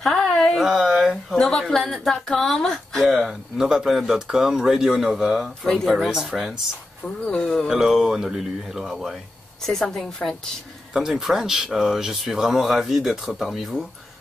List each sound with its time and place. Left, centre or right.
0.0 s a sound: centre
0.6 s a sound: centre
1.3 s a woman's voice: centre
7.2 s speech: centre
7.6 s a woman's voice: centre
9.7 s a woman's voice: centre
10.9 s a woman's voice: centre